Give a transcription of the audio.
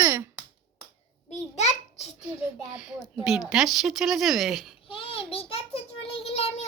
বিদেশ চলে যাবো। বিদ্যাসে চলে যাবে? হ্যাঁ, বিদেশে চলে গেলে আমি।